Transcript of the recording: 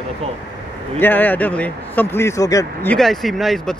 That's all. Yeah, definitely. Some police will get... You guys seem nice, but